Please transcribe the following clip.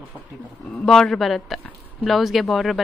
Border ಬರುತ್ತೆ, ಬ್ಲೌಸ್ಗೆ border.